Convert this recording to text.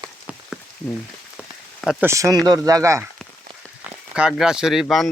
এত সুন্দর জায়গা খাগড়াছড়ি।